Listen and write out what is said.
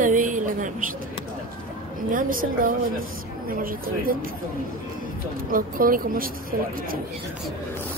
Vi ili ne možete? Ja mislim da ovo ne možete vidjeti. Ali koliko možete, toliko ćete vidjeti.